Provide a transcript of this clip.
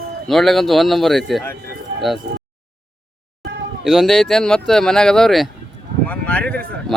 ನೋಡ್ಲಿಕ್ಕಂತೂ ಒಂದು ನಂಬರ್ ಐತಿ. ಇದು ಒಂದೇ ಐತೆ ಏನು ಮತ್ತೆ ಮನ್ಯಾಗ ಅದಾವ್ರಿ? ಮಾರಿದ್ರಿ ಸರ್.